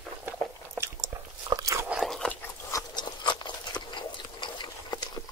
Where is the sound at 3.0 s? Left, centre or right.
Left.